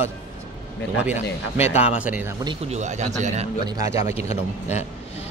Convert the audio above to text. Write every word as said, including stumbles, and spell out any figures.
หลวงพ่อพี่นะเมตตามาเสน่ห์ธรรมวันนี้คุณอยู่กับอาจารย์เสือนะฮะวันนี้พาอาจารย์มากินขนมนะฮะ